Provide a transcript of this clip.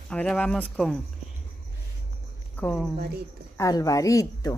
Ahora vamos con Alvarito. Alvarito.